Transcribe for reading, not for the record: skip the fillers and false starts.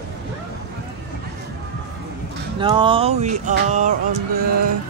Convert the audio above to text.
Now we are on the